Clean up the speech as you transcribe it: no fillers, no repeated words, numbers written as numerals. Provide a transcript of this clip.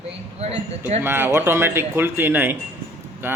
વળે ને તો ટૂંકમાં ઓટોમેટિક ખુલતી નહીં.